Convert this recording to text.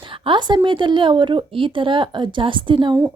ಆ ಸಮಯದಲ್ಲಿ ಅವರು ಈ ಥರ ಜಾಸ್ತಿ ನಾವು.